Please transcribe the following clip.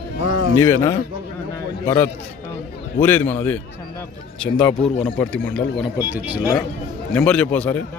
నీవేనా భరత్? ఊరేది మనది? చందాపూర్, వనపర్తి మండల్, వనపర్తి జిల్లా. నెంబర్ చెప్పు సరే.